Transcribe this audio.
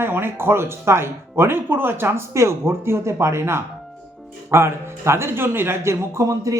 অনেক খরচ, তাই অনেক পড়ুয়া চান্স পেয়েও ভর্তি হতে পারে না। আর তাদের জন্যই রাজ্যের মুখ্যমন্ত্রী।